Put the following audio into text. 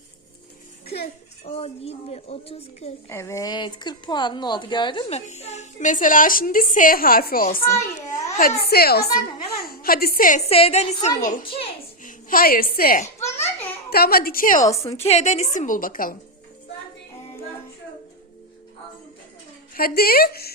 40, 10, 20, 30, 40. Evet, 40 puanın oldu, gördün mü? Mesela şimdi S harfi olsun. Hayır. Hadi S olsun. Bana ne, bana ne? Hadi S. S'den isim bul. Hayır, K. Hayır, S. Bana ne? Tamam, hadi K olsun. K'den isim bul bakalım. Hadi.